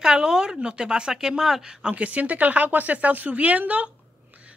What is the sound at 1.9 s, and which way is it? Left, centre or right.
A woman's voice, right.